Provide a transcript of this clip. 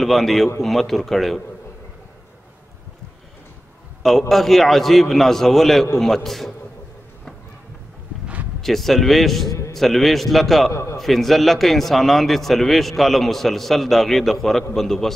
باندې یو امت ورکړی او هغه عجیب نازولی امت چې 40 لکه 5 لکه انسانان دي، 40 کاله مسلسل د هغې د خوراک بندوبست.